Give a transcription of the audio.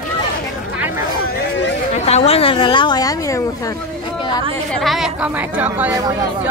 Está bueno el relajo allá, miren, muchachos. Es que la tercera vez como el choco de ebullición.